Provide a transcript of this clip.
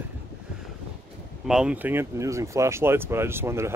Mounting it and using flashlights, but I just wanted to